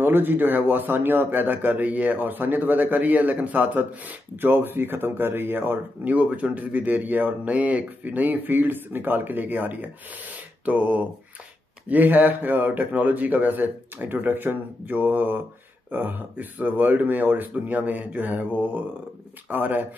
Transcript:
Technology जो है वो आसानियाँ पैदा कर रही है और आसानियाँ तो पैदा कर रही है, लेकिन साथ साथ जॉब्स भी ख़त्म कर रही है और न्यू अपॉर्चुनिटीज़ भी दे रही है और नई फील्ड्स निकाल के लेके आ रही है। तो ये है टेक्नोलॉजी का वैसे इंट्रोडक्शन जो इस वर्ल्ड में और इस दुनिया में जो है वो आ रहा है।